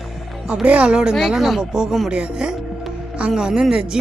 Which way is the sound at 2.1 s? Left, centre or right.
Right.